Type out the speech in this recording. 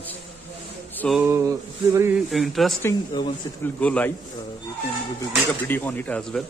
So it's very interesting once it will go live. We will make a video on it as well.